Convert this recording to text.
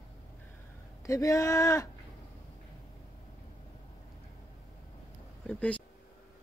대비야! 우리.